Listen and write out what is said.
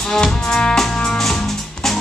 (no speech)